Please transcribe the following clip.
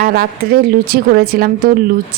রাত্রে লুচি করেছিলাম, তো লুচি।